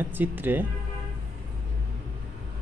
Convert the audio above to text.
চিত্রে।